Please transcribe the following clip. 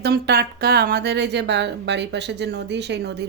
একদম টাটকা আমাদের এই যে বাড়ির পাশে যে নদী, সেই নদীর।